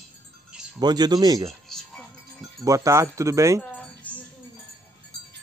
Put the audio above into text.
Bom dia, Dominga. Boa tarde, tudo bem?